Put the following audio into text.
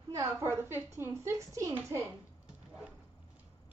Now for the 15-16 tin.